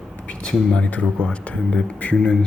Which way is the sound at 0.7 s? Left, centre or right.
Left.